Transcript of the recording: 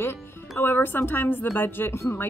However, sometimes the budget might